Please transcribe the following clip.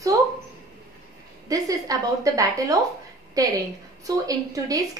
So this is about the Battle of Tarain. So in today's